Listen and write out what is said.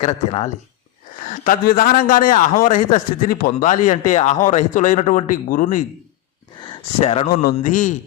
చక్కెర తినాలి. తద్విధానంగానే అహంరహిత స్థితిని పొందాలి అంటే అహంరహితులైనటువంటి గురుని శరణు నొంది.